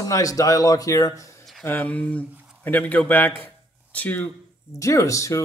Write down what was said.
Some nice dialogue here. And then we go back to Deuce, who